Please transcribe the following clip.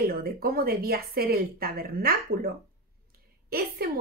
De cómo debía ser el tabernáculo, ese